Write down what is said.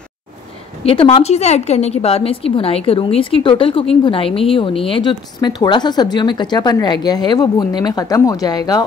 ये तमाम चीज़ें ऐड करने के बाद मैं इसकी भुनाई करूँगी। इसकी टोटल कुकिंग भुनाई में ही होनी है। जो इसमें थोड़ा सा सब्जियों में कच्चापन रह गया है वो भूनने में ख़त्म हो जाएगा।